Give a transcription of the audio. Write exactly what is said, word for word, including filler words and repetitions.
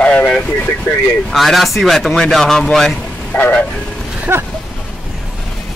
All right, man. It's six thirty-eight. All right, I'll see you at the window, homeboy. All right.